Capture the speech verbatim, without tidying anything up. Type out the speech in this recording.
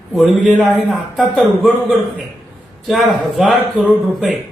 वळविलेला आहे. आणि आता तर उघड उघडपणे चार हजार करोड रुपये.